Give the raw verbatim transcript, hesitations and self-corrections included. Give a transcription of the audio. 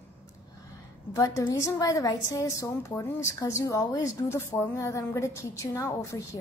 But the reason why the right side is so important is because you always do the formula that I'm going to teach you now over here.